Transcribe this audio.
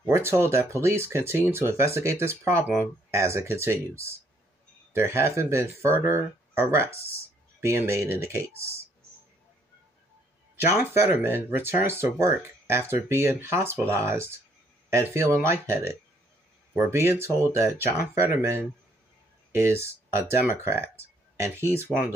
We're told that police continue to investigate this problem as it continues. There haven't been further arrests being made in the case. John Fetterman returns to work after being hospitalized and feeling lightheaded. We're being told that John Fetterman is a Democrat, and he's one of